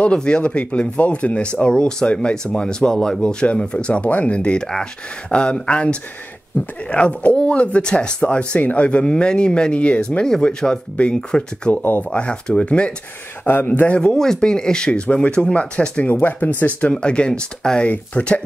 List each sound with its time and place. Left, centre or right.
0.0 s speech: centre
11.7 s a man's voice: left
12.1 s speech: left
13.4 s a man's voice: left
13.8 s speech: centre
16.1 s speech: left; by 17.8 s centre
17.8 s speech: left